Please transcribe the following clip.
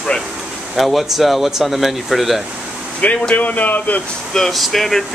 Bread. Now, what's on the menu for today? Today we're doing the standard.